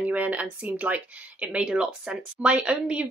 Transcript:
And seemed like it made a lot of sense. My only